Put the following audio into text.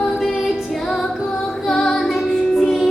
Дитя кохане.